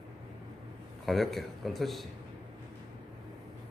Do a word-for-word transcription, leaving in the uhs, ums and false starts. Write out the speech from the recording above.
가볍게 끈 터지지.